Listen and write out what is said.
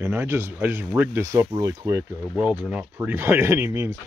And I just rigged this up really quick. The welds are not pretty by any means.